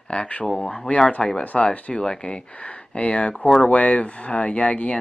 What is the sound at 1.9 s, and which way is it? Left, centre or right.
Speech, left.